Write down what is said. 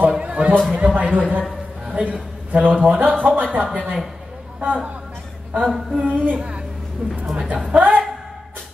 ขอโทษแทนเจ้าไปด้วยท่าน ไอ้ชโลธรแล้วเขามาจับยังไง นี่ เขามาจับ เฮ้ย